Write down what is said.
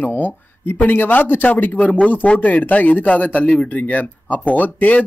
இப்ப நீங்க வாக்குச்சாவடிக்கு வரும்போது போட்டோ எடுத்தா எதுக்காக தள்ளி விடுறீங்க? அப்போ தேர்தல்